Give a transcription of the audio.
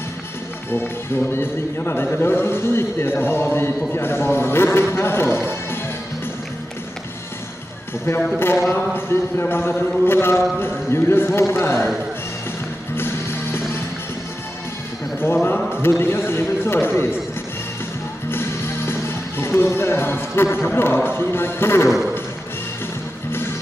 Och från IF Vingarna, det är väl Örnsköldsvik det, då har vi på fjärde banan Ludvig Persson. På femte banan, fint främmande från Åland, Julius Holmberg. På sjätte banan, Huddinges Emil Sörqvist. På sjunde, hans klubbkamrat Kina Kuro.